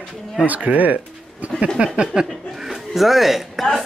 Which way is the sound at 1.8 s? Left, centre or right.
Right.